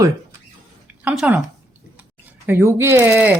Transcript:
3,000원. 여기에.